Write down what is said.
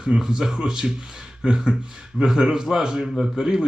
Захочемо. Розлажуємо на тарілочку.